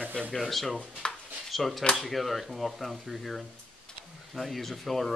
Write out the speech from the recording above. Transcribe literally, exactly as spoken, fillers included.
I've got it so, so tight together I can walk down through here and not use a filler.